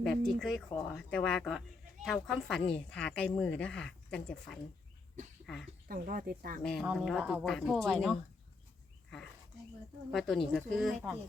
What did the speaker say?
แบบที่เคยขอ แต่ว่าก็ถ้าความฝันนี่ถ้าใกล้มือเด้อค่ะ จังจะฝันค่ะ ต้องรอติดตาม แม่นต้องรอติดตามอีกทีหนึงค่ะ เพราะตัวนี้ก็คือ ค่ะ